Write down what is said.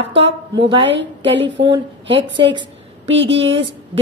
Laptop, mobile, telephone, headsets, PDAs,